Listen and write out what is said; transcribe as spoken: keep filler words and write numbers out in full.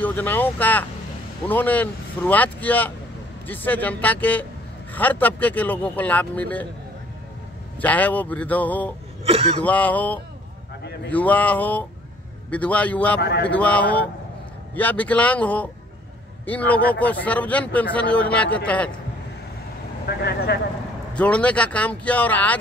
योजनाओं का उन्होंने शुरुआत किया, जिससे जनता के हर तबके के लोगों को लाभ मिले, चाहे वो वृद्ध हो, विधवा हो, युवा हो, विधवा युवा विधवा हो या विकलांग हो, इन लोगों को सर्वजन पेंशन योजना के तहत जोड़ने का काम किया। और आज।